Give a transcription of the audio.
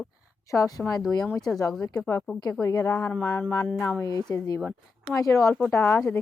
সব সময় ধুইয়া মুছে ঝকঝকে ফকফকে করিয়া রাহার মান নামই হইছে জীবন। মানুষের অল্প টাকা আছে।